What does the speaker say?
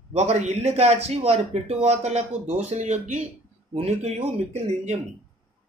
ఒకరి ఇల్లు కాచి వారి పెట్టువాతలకు దోసులు యొగ్గి ఉనికియు మిక్కిలి నింజము.